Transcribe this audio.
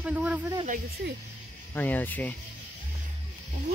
The wood over there, like the tree. On the other tree.